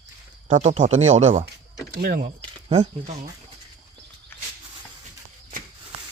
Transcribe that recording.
ถ้าต้องถอดตัวนี้ออกด้วยปะ ไม่ต้องหรอก ฮะ ไม่ต้องหรอก